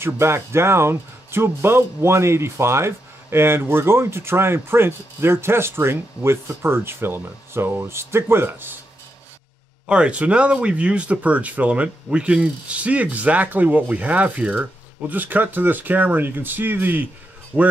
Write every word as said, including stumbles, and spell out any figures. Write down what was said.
Back down to about one eighty-five, and we're going to try and print their test ring with the purge filament. So stick with us. All right, so now that we've used the purge filament, we can see exactly what we have here. We'll just cut to this camera and you can see the where